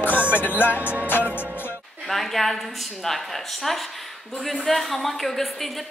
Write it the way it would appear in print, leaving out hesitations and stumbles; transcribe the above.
Ben geldim şimdi arkadaşlar. Bugün de hamak yogası değil de